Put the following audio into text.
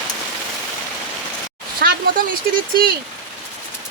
স্বাদ মতো মিষ্টি দিচ্ছি।